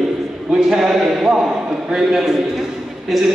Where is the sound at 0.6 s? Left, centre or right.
Centre.